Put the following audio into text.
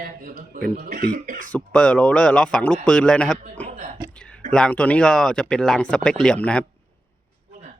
เป็นปีก super roller ล้อฝังลูกปืนเลยนะครับ รางตัวนี้ก็จะเป็นรางสเปคเหลี่ยมนะครับ